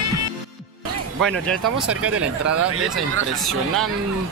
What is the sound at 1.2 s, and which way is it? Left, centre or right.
Speech, centre.